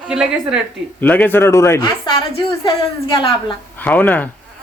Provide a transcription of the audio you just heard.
की लगेच रडती. लगेच रडू राहिली. आज सारा जीव त्याच्यातच गेला आपला. हाव ना.